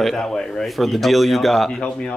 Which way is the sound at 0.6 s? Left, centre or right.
Centre.